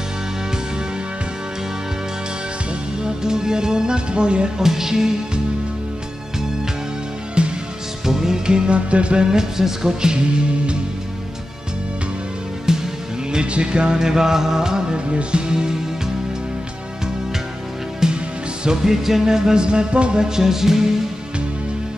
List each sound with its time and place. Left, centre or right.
3.0 s music: right
4.6 s music: centre
7.4 s music: right
8.0 s music: centre
8.5 s music: right
8.7 s music: right
9.2 s music: centre
12.6 s music: centre
13.4 s music: right
15.0 s music: right
15.4 s music: right
18.1 s music: right
18.9 s music: centre; by 20.2 s right
20.2 s music: centre